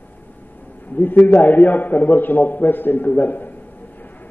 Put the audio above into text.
This is the idea of conversion of waste into wealth.